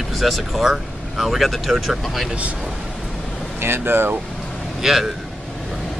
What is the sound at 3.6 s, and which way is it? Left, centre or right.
Speech, right.